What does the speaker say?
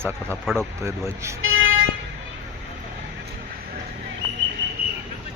कसा कसा फडकतोय ध्वज.